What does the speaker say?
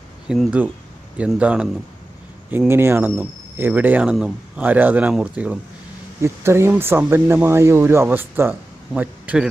ഹിന്ദു എന്താണെന്നും എങ്ങനെയാണെന്നും എവിടെയാണെന്നും ആരാധനാമൂർത്തികളും ഇത്രയും സമ്പന്നമായ ഒരു അവസ്ഥ മറ്റൊരിട.